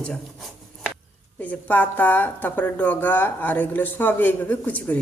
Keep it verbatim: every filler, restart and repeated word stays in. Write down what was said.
এই যে পাতা, তারপরে ডগা আর এগুলো সব এইভাবে কুচি করে।